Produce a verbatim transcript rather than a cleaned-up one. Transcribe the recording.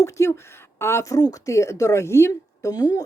А фрукти дорогі, тому.